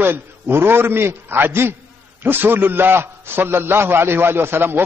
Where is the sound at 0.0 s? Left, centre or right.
Right.